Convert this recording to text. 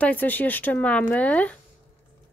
Tutaj coś jeszcze mamy.